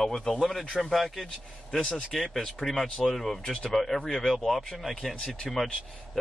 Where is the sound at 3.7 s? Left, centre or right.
Centre.